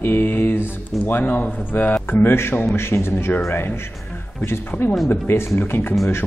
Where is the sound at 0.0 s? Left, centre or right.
Left.